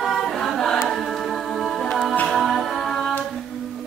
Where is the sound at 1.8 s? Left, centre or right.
Centre.